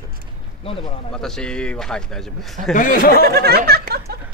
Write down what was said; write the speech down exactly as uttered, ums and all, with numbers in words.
飲んでもらわないと。私ははい、大丈夫です。大丈夫ですか？